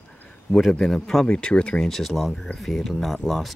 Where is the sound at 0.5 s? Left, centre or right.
Centre.